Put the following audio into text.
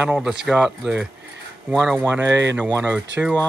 Panel that's got the 101A and the 102